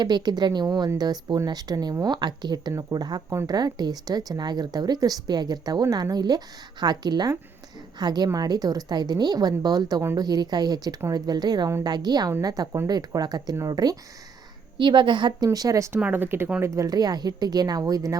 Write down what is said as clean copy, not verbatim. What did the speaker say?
ಬೇಕಿದ್ದರೆ ನೀವು ಒಂದು ಸ್ಪೂನಷ್ಟು ನೀವು ಅಕ್ಕಿ ಹಿಟ್ಟನ್ನು ಕೂಡ ಹಾಕ್ಕೊಂಡ್ರೆ ಟೇಸ್ಟ್ ಚೆನ್ನಾಗಿರ್ತಾವೆ ರೀ, ಕ್ರಿಸ್ಪಿಯಾಗಿರ್ತಾವೆ. ನಾನು ಇಲ್ಲಿ ಹಾಕಿಲ್ಲ, ಹಾಗೆ ಮಾಡಿ ತೋರಿಸ್ತಾ ಇದ್ದೀನಿ. ಒಂದು ಬೌಲ್ ತೊಗೊಂಡು ಹೀರಿಕಾಯಿ ಹೆಚ್ಚಿಟ್ಕೊಂಡಿದ್ವಲ್ರಿ ರೌಂಡಾಗಿ, ಅವನ್ನ ತಗೊಂಡು ಇಟ್ಕೊಳಕತ್ತೀನಿ ನೋಡ್ರಿ. ಇವಾಗ 10 ನಿಮಿಷ ರೆಸ್ಟ್ ಮಾಡೋದಕ್ಕೆ ಇಟ್ಕೊಂಡಿದ್ವಲ್ರಿ ಆ ಹಿಟ್ಟಿಗೆ ನಾವು ಇದನ್ನು.